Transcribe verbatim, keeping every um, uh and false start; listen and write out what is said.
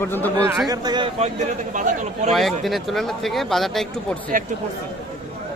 পর্যন্ত বলছে। আগের থেকে কয়েকদিনের থেকে বাজারটা পরে কয়েকদিনের তুলনা থেকে বাজারটা একটু পড়ছে। একটু পড়ছে।